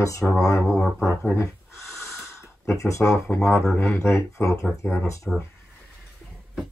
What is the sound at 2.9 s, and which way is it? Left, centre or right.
Speech, left.